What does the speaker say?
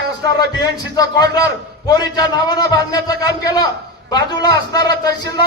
असणारा बीएनसीचा क्वार्टर पोरीच्या नावानं बांधण्याचं काम केलं. बाजूला असणारा तहसीलदार.